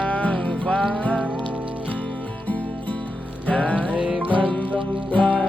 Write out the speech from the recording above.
างฝัน อย่าให้มันต้องกลาย